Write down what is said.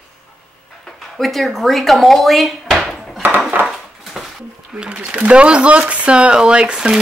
With your Greek-a-mole. Those look like some